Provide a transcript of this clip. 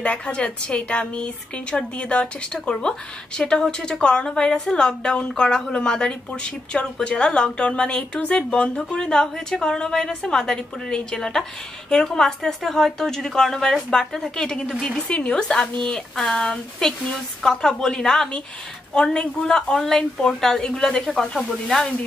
দেখা যাচ্ছে, এটা আমি স্ক্রিনশট দিয়ে দেওয়ার চেষ্টা করব। সেটা হচ্ছে যে করোনা ভাইরাসে লকডাউন করা হলো মাদারীপুর শিবচর উপজেলা। লকডাউন মানে A to Z বন্ধ করে দেওয়া হয়েছে করোনা ভাইরাসে মাদারীপুরের এই জেলাটা। এরকম আস্তে আস্তে হয়তো যদি করোনা ভাইরাস বাড়তে থাকে, এটা কিন্তু বিবিসি নিউজ, আমি ফেক নিউজ কথা বলি না, আমি অনেকগুলো অনলাইন পোর্টাল এগুলো দেখে কথা বলি না, আমি।